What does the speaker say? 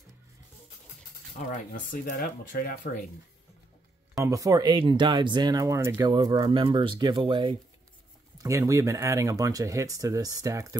All right, gonna sleeve that up and we'll trade out for Aiden. Before Aiden dives in, I wanted to go over our members giveaway. Again, we have been adding a bunch of hits to this stack.